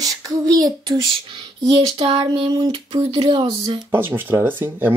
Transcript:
Esqueletos. E esta arma é muito poderosa. Podes mostrar assim? É.